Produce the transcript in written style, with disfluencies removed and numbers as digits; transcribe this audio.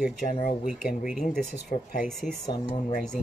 Your general weekend reading. This is for Pisces, Sun, Moon, Rising.